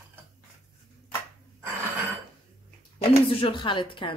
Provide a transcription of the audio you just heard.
ونمزجوا الخليط كامل.